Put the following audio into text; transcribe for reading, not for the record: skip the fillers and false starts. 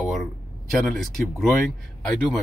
Our channel is keep growing. I do my